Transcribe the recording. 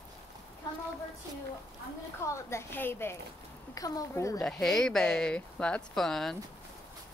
Come over to, I'm gonna call it the hay bay. We come over to the hay bay. That's fun.